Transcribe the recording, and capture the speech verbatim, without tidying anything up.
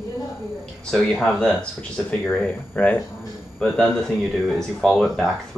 So you have this, which is a figure eight, right? But then the thing you do is you follow it back through.